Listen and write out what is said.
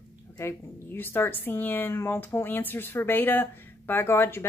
Okay, when you start seeing multiple answers for beta, by God, you